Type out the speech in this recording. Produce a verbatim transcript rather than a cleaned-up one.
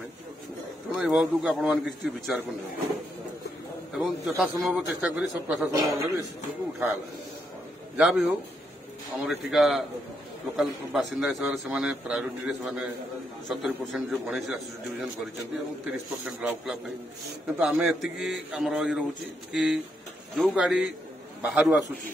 ତେଣୁ ଏ ବାବଦକୁ ଆପଣମାନେ କିଛି ଟିକେ ବିଚାରକୁ ନିଅନ୍ତୁ ଏବଂ ଯଥାସମ୍ଭବ ଚେଷ୍ଟା କରି ସବୁ ପ୍ରଶାସନ ମହଲରେ ବି ଏ ଜିନିଷକୁ ଉଠାହେଲା। ଯାହା ବି ହଉ, ଆମର ଏଠିକା ଲୋକାଲ ବାସିନ୍ଦା ହିସାବରେ ସେମାନେ ପ୍ରାୟୋରିଟିରେ ସେମାନେ ସତୁରି ପରସେଣ୍ଟ ଯେଉଁ ଗଣେଶ ଡିଭିଜନ କରିଛନ୍ତି ଏବଂ ତିରିଶ ପରସେଣ୍ଟ ରାଉରକେଲା ପାଇଁ। କିନ୍ତୁ ଆମେ ଏତିକି ଆମର ଇଏ ରହୁଛି କି ଯେଉଁ ଗାଡ଼ି ବାହାରୁ ଆସୁଛି।